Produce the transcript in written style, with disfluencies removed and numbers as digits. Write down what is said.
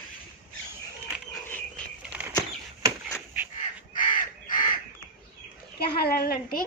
क्या हाल है आंटी?